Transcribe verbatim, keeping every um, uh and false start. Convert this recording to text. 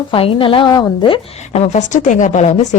ஃபைனலாக வந்து நம்ம ஃபஸ்ட்டு தேங்காய் பாலை வந்து.